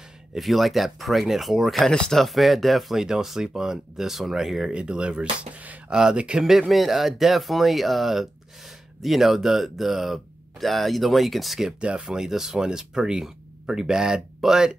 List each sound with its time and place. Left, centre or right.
0.3 s speech: centre
1.8 s speech: centre
2.2 s speech: centre
4.7 s speech: right
6.7 s speech: centre
11.8 s speech: right
12.1 s speech: centre